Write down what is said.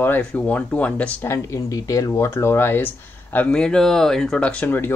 If you want to understand in detail what LoRa is, I've made a introduction video.